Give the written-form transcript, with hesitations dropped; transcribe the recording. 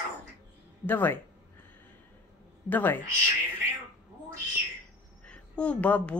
Давай. Давай. У бабу.